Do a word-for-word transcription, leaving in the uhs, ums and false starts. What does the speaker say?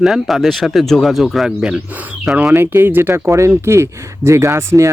নেন তাদের সাথে যোগাযোগ রাখবেন। কারণ অনেকেই যেটা করেন কি, যে গাছ নিয়ে।